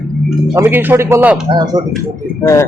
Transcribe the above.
আমি কি সঠিক বললাম? হ্যাঁ, সঠিক সঠিক। হ্যাঁ।